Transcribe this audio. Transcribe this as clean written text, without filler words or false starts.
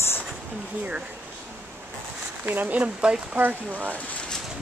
In here. I mean, I'm in a bike parking lot.